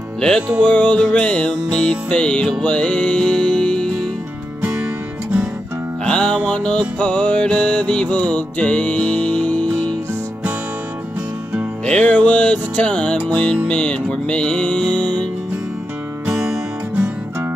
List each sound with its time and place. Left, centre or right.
0.7 s music: centre
6.0 s music: centre
11.8 s music: centre
16.3 s music: centre
16.9 s music: right